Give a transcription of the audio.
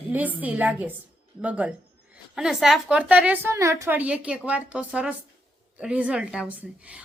લીસી લાગે છે બગલ. અને સાફ કરતા રહેશો ને અઠવાડિયે એક એક વાર તો સરસ રિઝલ્ટ આવશે.